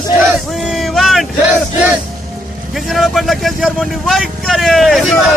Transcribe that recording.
We want justice. గిరిజనుల పట్ల కేసీఆర్ మొండి వైఖరి.